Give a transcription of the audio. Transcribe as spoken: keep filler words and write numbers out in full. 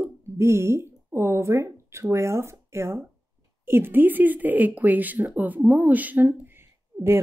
B over twelve L. If this is the equation of motion, the